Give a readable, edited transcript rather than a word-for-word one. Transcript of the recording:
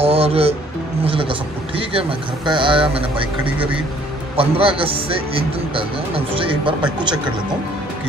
और मुझे लगा सब कुछ ठीक है। मैं घर पे आया, मैंने बाइक खड़ी करी। 15 अगस्त से एक दिन पहले मैंने सोचा एक बार बाइक को चेक कर लेता हूँ। कि